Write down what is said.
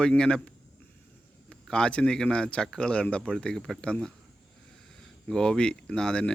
ഇങ്ങനെ കാച്ചു നിൽക്കുന്ന ചക്കകൾ കണ്ടപ്പോഴത്തേക്ക് പെട്ടെന്ന് ഗോപിനാഥന്.